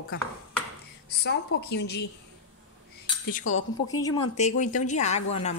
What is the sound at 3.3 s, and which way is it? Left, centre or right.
Speech, left.